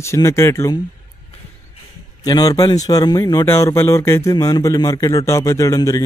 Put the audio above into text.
చిన్న క్రేట్లు 80 రూపాయల నుంచి ప్రారంభమై 150 రూపాయల వరకు అయితే మదనపల్లి మార్కెట్లో టాప్ అయితే వేయడం జరిగింది.